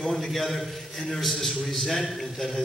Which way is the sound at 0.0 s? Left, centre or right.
Centre.